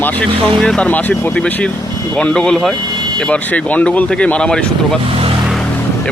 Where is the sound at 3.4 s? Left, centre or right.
Centre.